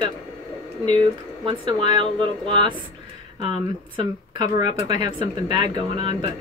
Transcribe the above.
Noob, once in a while, a little gloss, some cover up if I have something bad going on, but